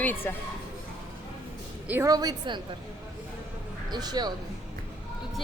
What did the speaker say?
Дивіться. Ігровий центр. І ще один. Тут є.